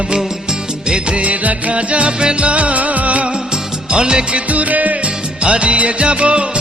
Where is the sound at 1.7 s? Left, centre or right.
Right.